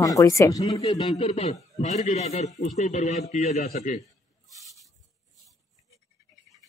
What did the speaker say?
কৰিছে। दुश्मन के बंकर पर फायर गिराकर उसको बर्बाद किया जा सके।